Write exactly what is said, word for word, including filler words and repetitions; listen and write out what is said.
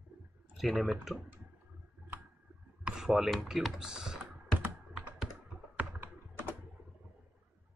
Rename it to falling cubes.